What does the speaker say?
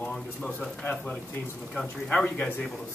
Longest, most athletic teams in the country. How are you guys able to